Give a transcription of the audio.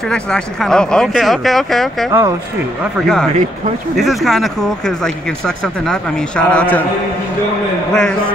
Dex is actually kind of important too. Okay. Oh shoot, I forgot. This is kind of cool because like you can suck something up. I mean, shout out to Wes.